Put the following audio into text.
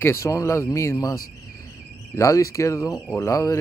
Que son las mismas, lado izquierdo o lado derecho.